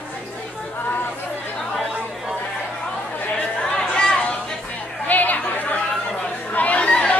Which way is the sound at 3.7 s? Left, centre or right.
Centre.